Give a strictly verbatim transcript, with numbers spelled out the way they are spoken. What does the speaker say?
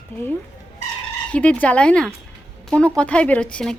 খিদের জ্বালায় না কোনো কথাই বেরোচ্ছে না।